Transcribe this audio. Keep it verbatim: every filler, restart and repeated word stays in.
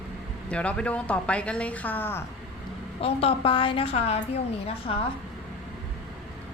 เดี๋ยวเราไปดูองค์ต่อไปกันเลยค่ะ องค์ต่อไปนะคะพี่องค์นี้นะคะ